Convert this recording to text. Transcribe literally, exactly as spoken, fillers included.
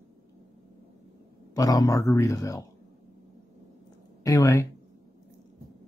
But on Margaritaville. Anyway,